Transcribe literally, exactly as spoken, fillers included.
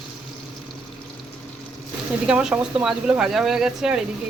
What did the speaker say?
এদিকে আমার সমস্ত মাছগুলো ভাজা হয়ে গেছে, আর এদিকে।